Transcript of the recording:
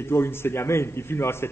Tuoi insegnamenti fino al